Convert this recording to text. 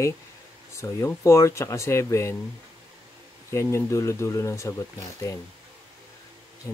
So, yung 4 tsaka 7, yan yung dulo-dulo ng sagot natin.